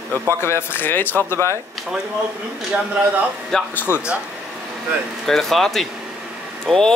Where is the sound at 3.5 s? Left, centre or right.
Centre.